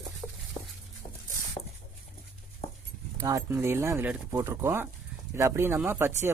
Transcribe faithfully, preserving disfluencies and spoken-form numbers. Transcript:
ஆட்டினதையெல்லாம் அதில் எடுத்து போட்டிருக்கோம். இதை அப்படியே நம்ம பச்சையாக.